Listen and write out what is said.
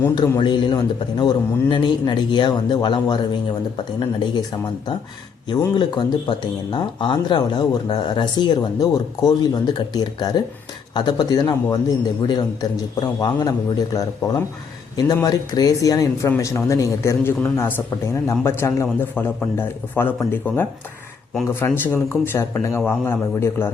மூன்று மொழியிலும் வந்து பார்த்திங்கன்னா ஒரு முன்னணி நடிகையாக வந்து வலம் வரவங்க வந்து பார்த்திங்கன்னா நடிகை சமந்தா. இவங்களுக்கு வந்து பார்த்திங்கன்னா ஆந்திராவில் ஒரு ரசிகர் வந்து ஒரு கோவில் வந்து கட்டியிருக்காரு. அதை பற்றி தான் நம்ம வந்து இந்த வீடியோவில் வந்து தெரிஞ்சுக்க போகிறோம். வாங்க நம்ம வீடியோக்குள்ளார போகலாம். இந்த மாதிரி கிரேசியான இன்ஃபர்மேஷனை வந்து நீங்கள் தெரிஞ்சுக்கணும்னு ஆசைப்பட்டீங்கன்னா நம்ம சேனலை வந்து ஃபாலோ பண்ணிக்கோங்க. உங்கள் ஃப்ரெண்ட்ஸுங்களுக்கும் ஷேர் பண்ணுங்கள். வாங்க நம்ம வீடியோக்குள்ளார.